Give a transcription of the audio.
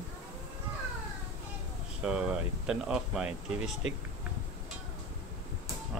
So I turn off my TV stick.